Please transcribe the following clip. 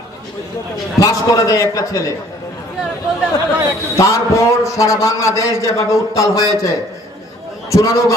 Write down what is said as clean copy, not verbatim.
ফাঁস করে দেয় একটা ছেলে। তারপর সারা বাংলাদেশ যেভাবে উত্তাল হয়েছে, চুনারুঘাট।